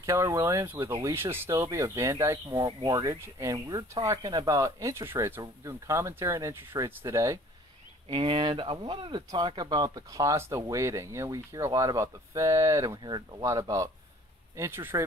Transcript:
Keller Williams with Alicia Stobbe of VanDyk Mortgage, and we're talking about interest rates. We're doing commentary on interest rates today, and I wanted to talk about the cost of waiting. You know, we hear a lot about the Fed, and we hear a lot about interest rate